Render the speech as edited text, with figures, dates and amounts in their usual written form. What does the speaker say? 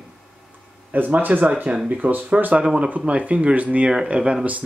As much as I can, because first I don't want to put my fingers near a venomous